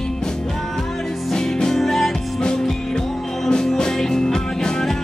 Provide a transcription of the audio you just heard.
Light a cigarette, smoke it all away. I got